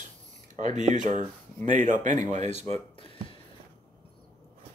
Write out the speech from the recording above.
IBUs are made up anyways, but.